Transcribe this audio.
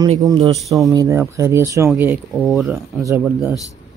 अस्सलाम दोस्तों, उम्मीद है आप खैरियत से होंगे। एक और ज़बरदस्त।